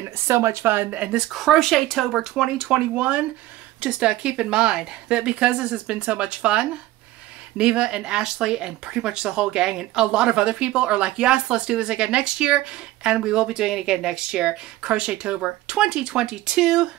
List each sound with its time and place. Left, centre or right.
0.3 s speech: right
0.9 s speech: right
1.3 s speech: centre
2.3 s speech: centre
3.0 s speech: right